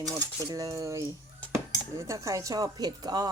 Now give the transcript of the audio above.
หมดไปเลย หรือถ้าใครชอบเผ็ดก็